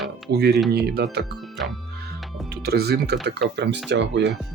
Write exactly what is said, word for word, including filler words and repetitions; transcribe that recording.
Увереннее, да, так прям. Тут резинка така прям стягує.